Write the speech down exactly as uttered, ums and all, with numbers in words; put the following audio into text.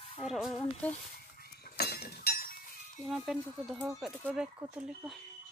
ᱟᱨ ᱚᱱᱛᱮ ᱡᱟᱢᱟ ᱯᱮᱱ ᱠᱚᱠᱚ ᱫᱚᱦᱚ ᱟᱠᱟᱫ ᱛᱟᱠᱚ, ᱵᱮᱜᱽ ᱠᱚ ᱛᱩᱞᱤ ᱠᱚ।